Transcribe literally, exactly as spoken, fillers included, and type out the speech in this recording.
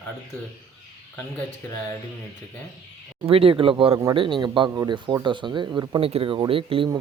அடுத்து கண்காட்சிக்கு ரெடி பண்ணிகிட்ருக்கேன். வீடியோக்குள்ளே போகிறதுக்கு முன்னாடி நீங்கள் பார்க்கக்கூடிய ஃபோட்டோஸ் வந்து விற்பனைக்கு இருக்கக்கூடிய கிளிமூக்கு.